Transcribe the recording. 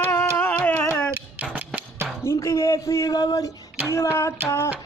ఇంటి వేసి గవరి జీవాత.